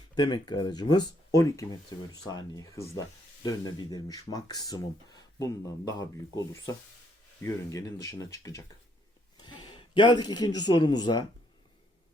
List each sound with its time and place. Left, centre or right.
0.1 s speech: centre